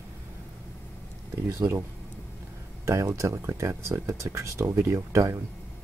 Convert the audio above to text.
They use little diodes that look like that. That's a crystal video diode.